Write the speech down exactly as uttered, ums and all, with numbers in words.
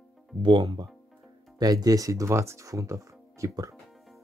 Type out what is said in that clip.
Бомба. пять, десять, двадцать фунтов. Кипр.